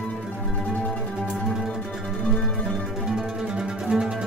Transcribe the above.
(no speech)